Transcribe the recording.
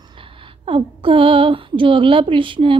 आपका जो अगला प्रश्न है।